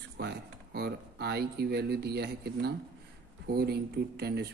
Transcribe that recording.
Square और आई की value दिया है कितना, 4 × 10।